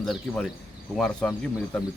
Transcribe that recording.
అందరికీ, మరి కుమారస్వామికి, మిగతా.